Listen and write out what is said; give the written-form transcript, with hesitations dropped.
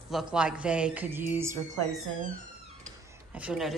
look like they could use replacing. If you'll notice,